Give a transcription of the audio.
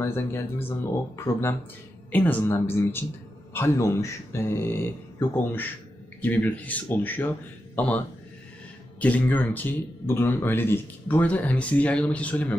Görmezden geldiğimiz zaman o problem en azından bizim için hallolmuş, yok olmuş gibi bir his oluşuyor. Ama gelin görün ki bu durum öyle değil. Bu arada hani sizi yargılamak için söylemiyorum.